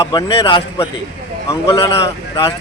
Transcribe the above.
આ બંને રાષ્ટ્રપતિ, અંગોલાના રાષ્ટ્રપતિ.